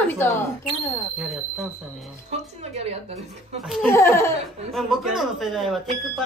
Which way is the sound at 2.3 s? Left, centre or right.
Centre.